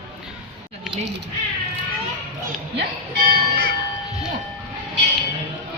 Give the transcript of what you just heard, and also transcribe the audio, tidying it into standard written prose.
લઈ લીધું.